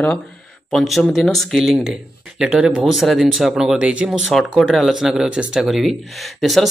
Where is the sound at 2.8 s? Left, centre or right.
Centre.